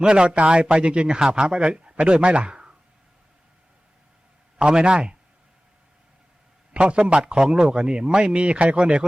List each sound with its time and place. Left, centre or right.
0.0 s speech: right
4.5 s speech: right
6.7 s speech: right